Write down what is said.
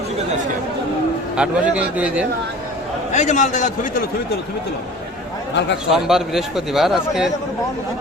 হাট বসে কিন্তু দুই দিন। এই যে মাল দেখা, ছবি তোলো, ছবি তোলো, ছবি তোলো। সোমবার, বৃহস্পতিবার। আজকে।